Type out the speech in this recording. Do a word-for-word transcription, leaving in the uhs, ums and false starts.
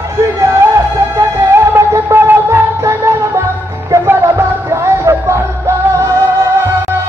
Dile a ese que te ama que para amarte nada más, que para amarte a él le falta.